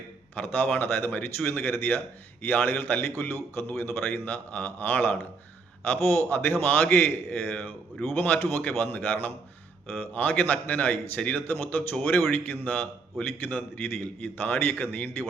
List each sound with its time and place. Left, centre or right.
0.3 s a man's voice: left